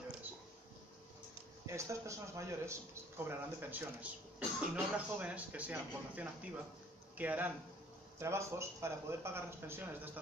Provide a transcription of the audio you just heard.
Mayores. Estas personas mayores cobrarán de pensiones y no habrá jóvenes que sean población activa que harán trabajos para poder pagar las pensiones de estas.